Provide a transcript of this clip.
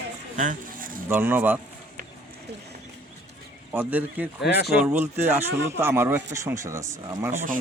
হ্যাঁ। ধন্যবাদ। ওদেরকে খোঁজ খবর বলতে আসলে তো আমারও একটা সংসার আছে, আমার।